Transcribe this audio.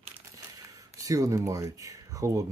Всі вони мають холодний.